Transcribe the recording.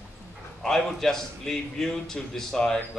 I would just leave you to decide.